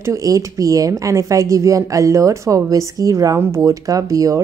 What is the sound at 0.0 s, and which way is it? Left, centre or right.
A woman's voice, right.